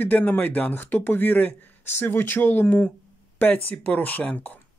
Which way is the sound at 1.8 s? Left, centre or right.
Left.